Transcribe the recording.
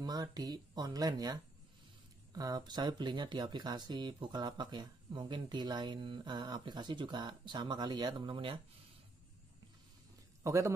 Di online ya. Saya belinya di aplikasi Bukalapak ya. Mungkin di lain aplikasi juga sama kali ya teman-teman ya. Oke.